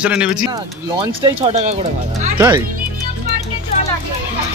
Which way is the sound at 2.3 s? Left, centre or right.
Centre.